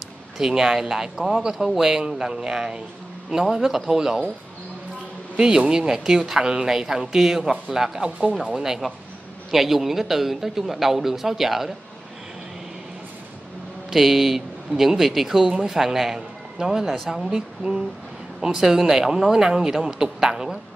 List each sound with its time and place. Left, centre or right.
0.4 s speech: centre
5.4 s a man's voice: centre
13.8 s speech: centre
16.8 s a man's voice: centre
17.1 s speech: centre